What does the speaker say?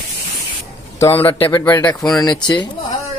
তো আমরা ট্যাপেট বাড়িটা খুলে নিচ্ছি।